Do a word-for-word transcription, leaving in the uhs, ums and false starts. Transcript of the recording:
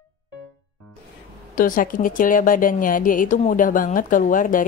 Tuh, saking kecilnya badannya, dia itu mudah banget keluar dari